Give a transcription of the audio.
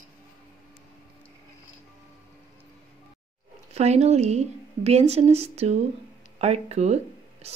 Finally, beans and stew are cooked.